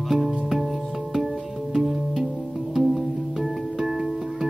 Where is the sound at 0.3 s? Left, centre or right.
Centre.